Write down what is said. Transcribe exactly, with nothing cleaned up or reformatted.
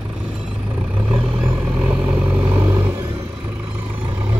(no speech)